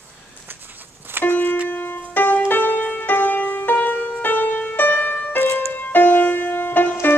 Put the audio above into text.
(no speech)